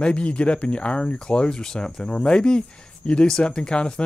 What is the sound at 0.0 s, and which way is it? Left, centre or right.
Speech, left.